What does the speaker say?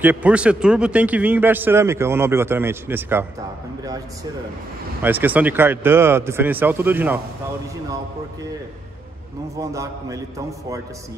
Porque por ser turbo tem que vir embreagem cerâmica, ou não obrigatoriamente, nesse carro? Tá, com embreagem de cerâmica. Mas questão de cardan, diferencial, tudo original. Não, tá original, porque não vou andar com ele tão forte assim.